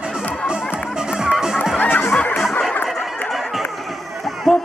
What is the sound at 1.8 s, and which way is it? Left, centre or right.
Music, left.